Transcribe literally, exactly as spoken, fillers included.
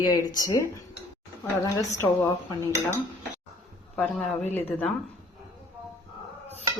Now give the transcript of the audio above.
ஆயிடுச்சு. அவ்வளோதாங்க, stove off பண்ணிக்கலாம். பாருங்கள், அவியல் இதுதான்.